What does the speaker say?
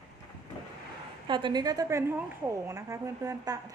ค่ะตรงนี้ก็จะเป็นห้องโถงนะคะ เพื่อนๆ